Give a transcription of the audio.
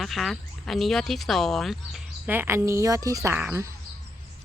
นะคะ อันนี้ยอดที่2และอันนี้ยอดที่3